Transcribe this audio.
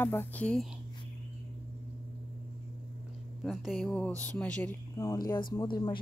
Aqui. Plantei os manjericão ali, as mudas de manjericão.